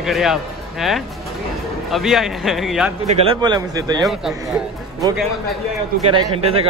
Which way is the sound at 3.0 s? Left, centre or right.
Centre.